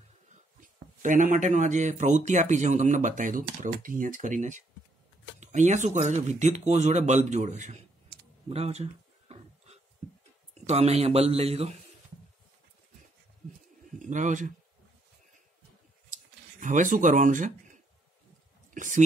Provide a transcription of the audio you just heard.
તો એના માટેનો આ જે પ્રવૃત્તિ આપી છે હું તમને બતાવી દઉં. પ્રવૃત્તિ અહીંયા જ કરીને છે. અહીંયા શું કર્યો છે? વિદ્યુત કોષ જોડે બલ્બ જોડ્યો છે, બરાબર છે? તો અમે અહીંયા બલ્બ લઈ લીધો, બરાબર છે? હવે શું કરવાનું છે?